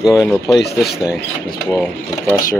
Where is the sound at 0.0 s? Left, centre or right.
Centre.